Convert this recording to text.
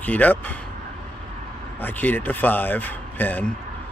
Keyed up. I keyed it to 5 pin.